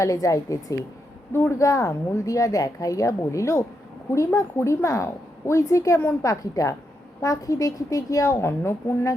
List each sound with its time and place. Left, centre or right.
0.0 s a woman's voice: left